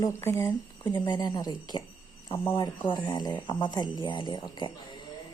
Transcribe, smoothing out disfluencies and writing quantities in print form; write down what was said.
ഒക്കെ ഞാൻ കുഞ്ഞമ്മേനെയാണ് അറിയിക്കുക. അമ്മ വഴക്ക് പറഞ്ഞാൽ, അമ്മ തല്ലിയാൽ ഒക്കെ.